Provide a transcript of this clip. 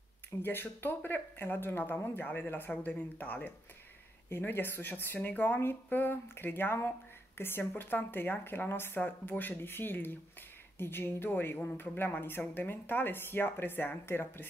Il 10 ottobre è la giornata mondiale della salute mentale e noi di Associazione Comip crediamo che sia importante che anche la nostra voce di figli, di genitori con un problema di salute mentale sia presente e rappresentata.